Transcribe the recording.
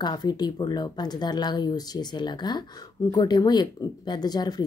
Coffee tea పొడిలో పంచదారలాగా use చేసేలాగా, ఇంకోటేమో పెద్ద జారు.